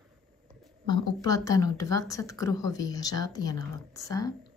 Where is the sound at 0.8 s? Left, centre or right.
Centre.